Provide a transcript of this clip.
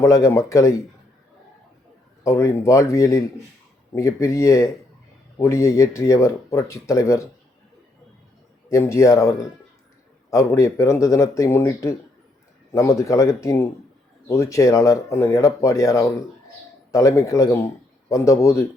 தமிழக மக்களை அவர்களின் வாழ்வியலில் மிகப்பெரிய ஒளியை ஏற்றியவர் புரட்சித் தலைவர் எம்ஜிஆர் அவர்கள். அவர்களுடைய பிறந்த தினத்தை முன்னிட்டு நமது கழகத்தின் பொதுச் செயலாளர் அண்ணன் எடப்பாடியார் அவர்கள் தலைமை கழகம் வந்தபோது.